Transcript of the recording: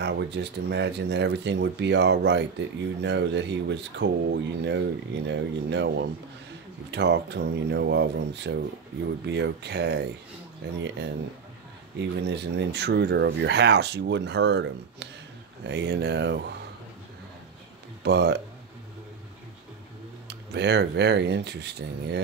I would just imagine that everything would be all right, that you know that he was cool, you know him, you've talked to him, you know of him, so you would be okay. And even as an intruder of your house, you wouldn't hurt him, you know. But very, very interesting, yeah.